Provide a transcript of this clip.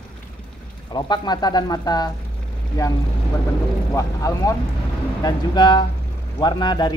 Kelopak mata dan mata yang berbentuk buah almond, dan juga warna dari